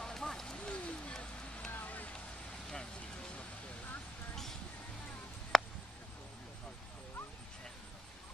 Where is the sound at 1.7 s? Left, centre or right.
Left.